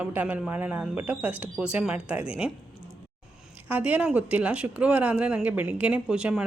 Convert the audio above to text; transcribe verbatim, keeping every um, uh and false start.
ಮಾಡ್ಬಿಟ್ಟು ಆಮೇಲೆ ಮಾಡೋಣ ಅಂದ್ಬಿಟ್ಟು ಫಸ್ಟ್ ಪೂಜೆ ಮಾಡ್ತಾಯಿದ್ದೀನಿ. ಅದೇನೋ ಗೊತ್ತಿಲ್ಲ, ಶುಕ್ರವಾರ ಅಂದರೆ ನನಗೆ ಬೆಳಿಗ್ಗೆನೇ ಪೂಜೆ.